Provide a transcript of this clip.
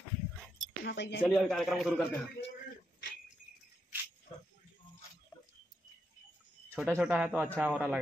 चलिए अभी कार्यक्रम को शुरू करते हैं। छोटा छोटा है तो अच्छा हो रहा लगा।